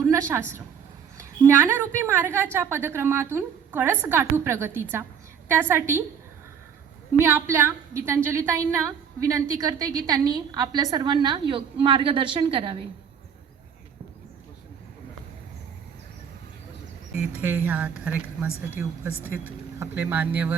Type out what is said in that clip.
पूर्ण शास्त्र. ज्ञानरूपी मार्गाच्या पदक्रमातून कळस गाठू प्रगतीचा. त्यासाठी मी आपल्या गीतांजलीताईंना विनंती करते की त्यांनी आपल्या सर्वांना मार्गदर्शन करावे. इथे ह्या कार्यक्रमासाठी उपस्थित आपले मान्यवर.